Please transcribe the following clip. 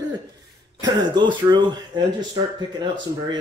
Go through and just start picking out some various